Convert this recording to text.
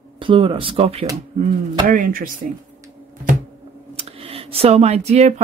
Pluto, Scorpio. Very interesting. So my dear